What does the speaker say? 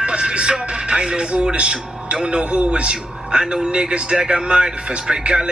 I know who to shoot, don't know who is you. I know niggas that got my defense. Pray God.